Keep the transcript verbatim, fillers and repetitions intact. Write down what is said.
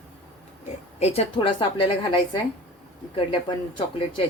याच्यात थोडासा आपल्याला घालायचा आहे, इकडल्या पण चॉकलेटच्या.